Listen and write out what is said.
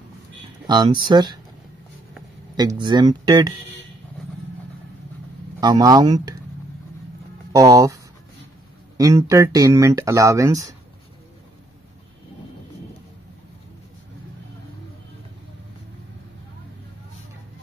Answer, exempted amount of entertainment allowance.